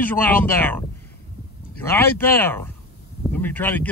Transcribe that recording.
Around there. Right there. Let me try to get.